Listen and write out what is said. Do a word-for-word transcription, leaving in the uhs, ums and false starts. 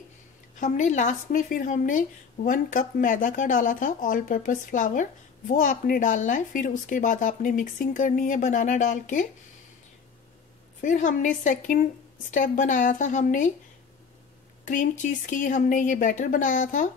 हमने लास्ट में फिर हमने वन कप मैदा का डाला था, all purpose flour, वो आपने डालना है। फिर उसके बाद आपने मिक्सिंग करनी है बनाना डाल के। फिर हमने सेकंड स्टेप बनाया था, हमने क्रीम चीज़ की हमने ये बैटर बनाया था।